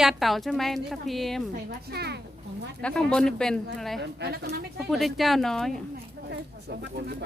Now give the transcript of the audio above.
ญาเต่าใช่ไหมทัพพิมพ์ ใช่ แล้วข้างบนนี่เป็นอะไร พระพุทธเจ้าน้อย